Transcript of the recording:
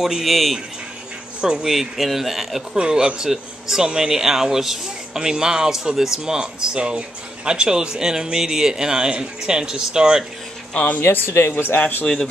48 per week and accrue up to so many hours, I mean miles for this month. So I chose intermediate and I intend to start. Yesterday was actually the